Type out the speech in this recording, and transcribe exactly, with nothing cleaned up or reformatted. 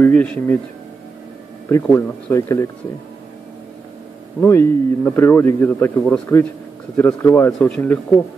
Вещь иметь прикольно в своей коллекции. Ну и на природе где-то так его раскрыть. Кстати, раскрывается очень легко.